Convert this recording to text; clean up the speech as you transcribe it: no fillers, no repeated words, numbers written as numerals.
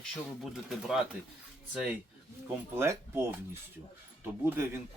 Якщо ви будете брати цей комплект повністю, то буде він.